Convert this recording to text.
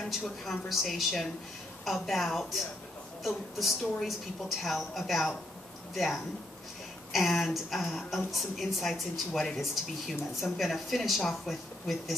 To a conversation about the stories people tell about them and some insights into what it is to be human. So I'm going to finish off with this.